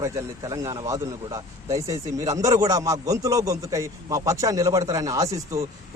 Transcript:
ప్రజల్ని, తెలంగాణ వాదుల్ని కూడా దయచేసి మీరందరూ కూడా మా గొంతులో గొంతుకై మా పక్షాన్ని నిలబడతారని ఆశిస్తూ.